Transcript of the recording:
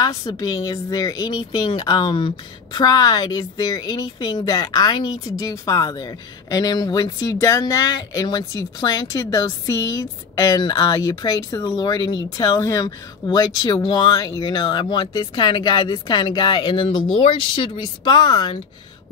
Gossiping? Is there anything pride? Is there anything that I need to do, Father? And then once you've done that, and once you've planted those seeds, and you pray to the Lord and you tell him what you want, you know, I want this kind of guy, this kind of guy, and then the Lord should respond.